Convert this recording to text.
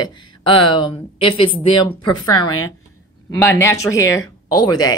If it's them preferring my natural hair over that.